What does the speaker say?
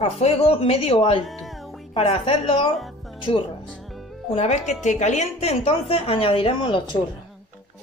A fuego medio alto para hacer los churros. Una vez que esté caliente, entonces añadiremos los churros.